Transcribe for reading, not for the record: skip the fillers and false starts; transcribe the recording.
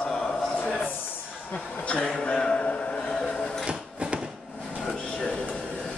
Off. So check them out. Oh shit.